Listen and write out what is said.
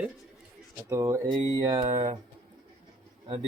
তো এই।